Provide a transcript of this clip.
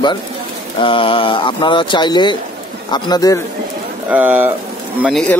আপনারা চাইলে আপনাদের মানে।